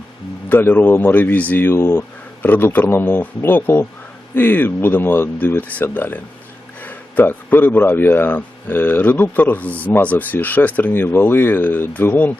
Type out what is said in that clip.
Далі робимо ревізію редукторному блоку і будемо дивитися далі. Так, перебрав я редуктор, змазав всі шестерні, вали, двигун.